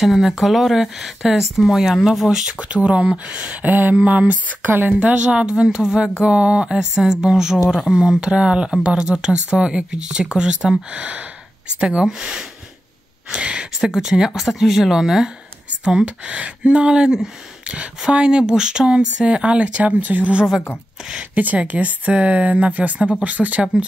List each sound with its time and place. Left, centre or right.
0.0 s speech: centre
2.7 s speech: right
3.6 s speech: right
4.6 s speech: right
5.0 s speech: right
7.5 s speech: centre
13.7 s speech: centre; by 23.6 s right